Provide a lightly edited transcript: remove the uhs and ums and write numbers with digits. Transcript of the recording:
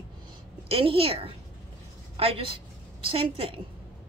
In here, I just, same thing.